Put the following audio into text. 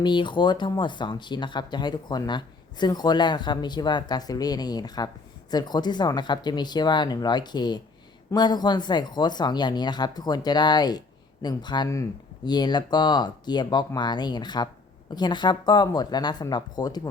มีโค้ดทั้งหมด 2 ชิ้นนะครับ จะให้ทุกคนนะ ซึ่งโค้ดแรกนะครับมีชื่อว่ากาซิเล่นั่นเองนะครับ ส่วนโค้ดที่2นะครับจะมีชื่อว่า 100K เมื่อทุกคนใส่โค้ด 2 อย่างนี้นะครับ ทุกคนจะได้ 1,000 เยนแล้วก็ gear box มานั่นเองนะครับ โอเคนะครับ ก็หมดแล้วนะสำหรับโค้ดที่ผม